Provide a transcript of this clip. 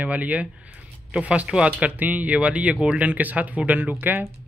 वाली है। तो फर्स्ट बात करते हैं ये वाली, ये गोल्डन के साथ वुडन लुक है।